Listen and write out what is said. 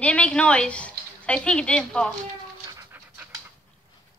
Didn't make noise. I think it didn't fall.